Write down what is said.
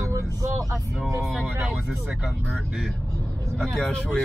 Would go a No, that was his second birthday. I can't show you.